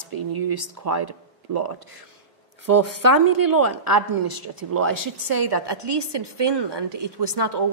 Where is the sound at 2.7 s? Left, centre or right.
Right.